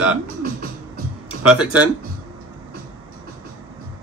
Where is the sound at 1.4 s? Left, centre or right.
Centre.